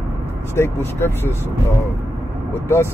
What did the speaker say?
Staple scriptures with us.